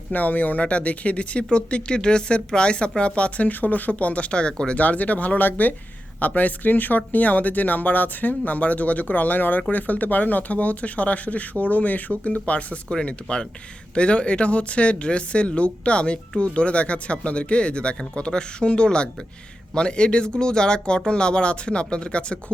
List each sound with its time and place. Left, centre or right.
0.1 s speech: left
4.8 s speech: left
12.9 s speech: left